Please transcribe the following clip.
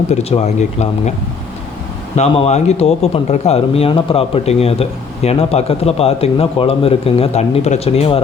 பிரித்து வாங்கிக்கலாமுங்க. நாம் வாங்கி தோப்பு பண்ணுறதுக்கு அருமையான ப்ராப்பர்ட்டிங்க இது. ஏன்னா பக்கத்தில் பார்த்தீங்கன்னா குளம் இருக்குங்க, தண்ணி பிரச்சனையே வராது.